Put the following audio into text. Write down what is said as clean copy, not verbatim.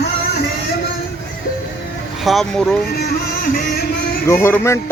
हा मुरुम गव्हर्मेंट.